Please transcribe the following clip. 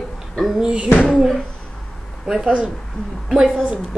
My father.